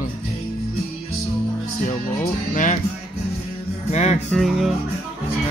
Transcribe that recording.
Kiều Vũ, next. Next.